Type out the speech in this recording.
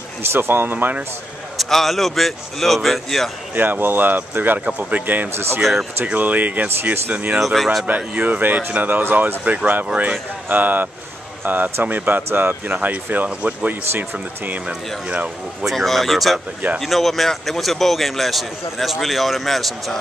You still following the Miners? A little bit, yeah. Yeah, well, they've got a couple of big games this year, particularly against Houston. You know, they're right back U of H. You know, that was always a big rivalry. Okay. Tell me about you know, how you feel, what you've seen from the team, and you know what you remember about that. Yeah. You know what, man? They went to a bowl game last year, and that's really all that matters sometimes.